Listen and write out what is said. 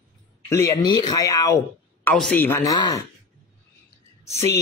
เหรียญนี้ใครเอา เอา 4,500